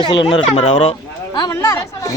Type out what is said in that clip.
ఉన్నారట మరి ఎవరో. ఉన్నారు.